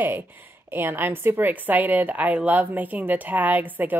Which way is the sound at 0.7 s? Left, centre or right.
Right.